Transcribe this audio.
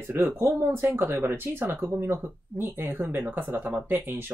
する肛門腺窩と呼ばれる小さなくぼみに、糞便のカスが溜まって炎症。